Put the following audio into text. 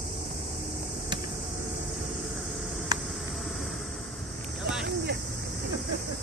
やばい。